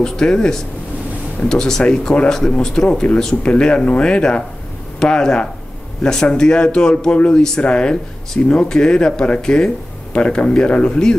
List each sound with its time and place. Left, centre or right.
0.0 s speech: centre